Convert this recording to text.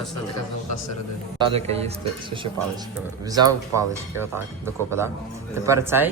Це така золота середина. Таліка їсти суші паличками. Взяв палички отак, докупи, да? Тепер цей.